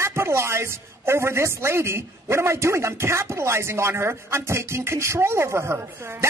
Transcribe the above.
Capitalize over this lady. What am I doing? I'm capitalizing on her. I'm taking control over her.